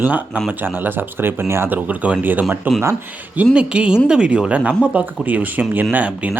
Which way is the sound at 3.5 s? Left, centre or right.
Centre.